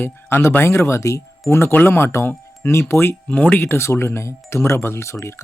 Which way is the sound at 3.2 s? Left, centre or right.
Left.